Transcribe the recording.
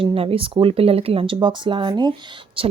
చిన్నవి స్కూల్ పిల్లలకి lunch box లాగానే.